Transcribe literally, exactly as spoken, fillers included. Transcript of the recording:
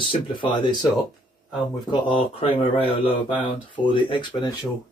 Simplify this up, and we've got our Cramer-Rao lower bound for the exponential.